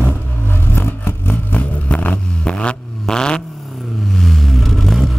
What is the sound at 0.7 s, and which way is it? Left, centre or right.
Vehicle, left.